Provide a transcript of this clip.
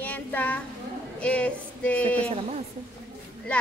Pimienta, Se cuece la masa. La